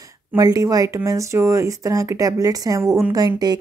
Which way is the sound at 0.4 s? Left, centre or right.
Right.